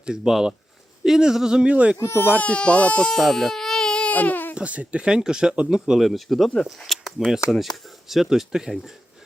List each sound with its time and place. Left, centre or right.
0.0 s speech: centre
1.7 s speech: right
2.1 s speech: left
2.4 s speech: left
3.1 s baby cry: centre
4.1 s baby cry: left
4.5 s speech: right; by 6.5 s centre
6.7 s a sound: centre
7.6 s speech: centre